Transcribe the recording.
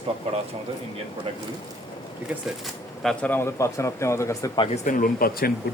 Stock করা আছে আমাদের ইন্ডিয়ান প্রোডাক্টগুলি, ঠিক আছে। তাছাড়া আমাদের পাচ্ছেন আপনি আমাদের কাছে পাকিস্তানি লোন পাচ্ছেন।